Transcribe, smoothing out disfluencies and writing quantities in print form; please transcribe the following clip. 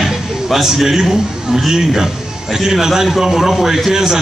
Basi jaribu ujinga. Lakini nadhani kwamba unapowekeza.